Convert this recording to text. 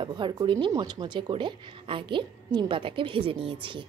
ব্যবহার করিনি, মচমচে করে আগে নিম পাতাকে ভেজে নিয়েছি।